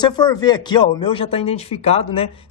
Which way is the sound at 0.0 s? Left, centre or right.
Centre.